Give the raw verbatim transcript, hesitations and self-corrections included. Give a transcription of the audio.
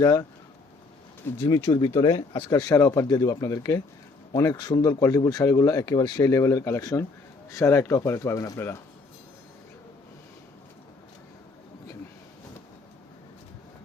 যা জিমিচুর ভিতরে আজকাল সেরা অফার দিয়ে দেবো আপনাদেরকে। অনেক সুন্দর কোয়ালিটিফুল শাড়িগুলো, একেবারে সেই লেভেলের কালেকশন, সেরা একটা অফারে পাবেন আপনারা।